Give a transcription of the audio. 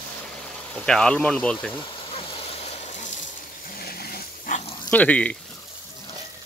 Okay, almond बोलते हैं ना।